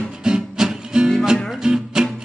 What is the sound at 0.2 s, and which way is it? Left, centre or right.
Music, centre.